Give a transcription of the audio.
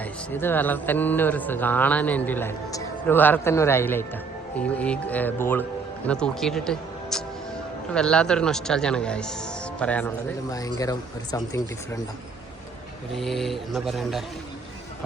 ഇത് വേറെ തന്നെ ഒരു കാണാൻ എന്റെ ഒരു വേറെ തന്നെ ഒരു ഹൈലൈറ്റാണ്. ഈ ബോള് ഇങ്ങനെ തൂക്കിയിട്ടിട്ട് വല്ലാത്തൊരു നൊസ്റ്റാൾജിയാണ് ഗൈസ് പറയാനുള്ളത്. ഇത് ഭയങ്കര ഒരു സംതിങ് ഡിഫറെൻറ്റാണ്. ഒരു എന്താ പറയണ്ടേ.